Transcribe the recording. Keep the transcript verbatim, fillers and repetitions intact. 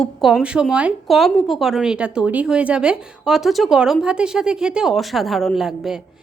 খুব কম সময় কম উপকরণে এটা তৈরি হয়ে যাবে, অথচ গরম ভাতের সাথে খেতে অসাধারণ লাগবে।